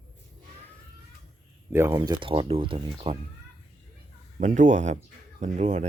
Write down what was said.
เดี๋ยวผมจะถอดดูตัวนี้ก่อน มันรั่วครับ มันรั่วได้